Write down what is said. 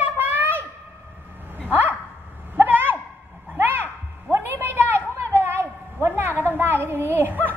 ไป อ๋อไม่เป็นไร แม่ วันนี้ไม่ได้ก็ไม่เป็นไร วันหน้าก็ต้องได้กันอยู่ดี